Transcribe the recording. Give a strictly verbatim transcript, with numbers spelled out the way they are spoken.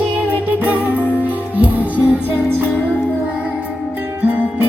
ชีวิตด้วยกัน อยากเจอเธอทุกวันพอ